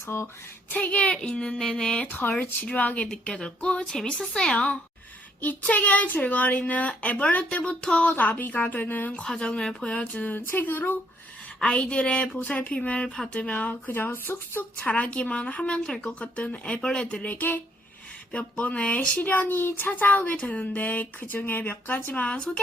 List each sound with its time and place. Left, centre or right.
0.0 s a sound: left
0.7 s speech: left
1.4 s a woman's voice: centre
2.6 s speech: left
3.1 s a woman's voice: centre
4.5 s speech: left
8.1 s speech: left
9.1 s a woman's voice: centre
10.1 s speech: left
11.6 s speech: left
14.9 s speech: left
19.1 s speech: left